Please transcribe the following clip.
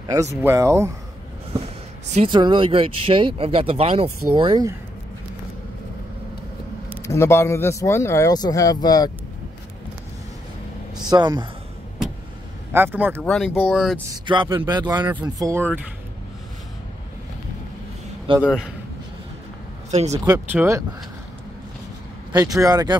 as well. Seats are in really great shape. I've got the vinyl flooring on the bottom of this one. I also have some aftermarket running boards, drop-in bedliner from Ford, another things equipped to it. Patriotic